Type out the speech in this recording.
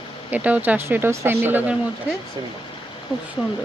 এটাও 400, এটাও সেমি লংয়ের মধ্যে, খুব সুন্দর।